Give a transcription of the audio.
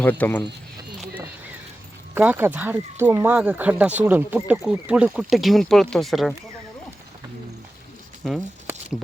होतं म्हणून. काका झाड तो माग खड्डा सोडून पुढं कुठं घेऊन पळतो सर? हम्म?